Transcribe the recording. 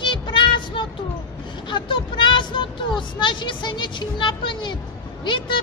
Prázdnotu a tu prázdnotu snaží se něčím naplnit. Víte,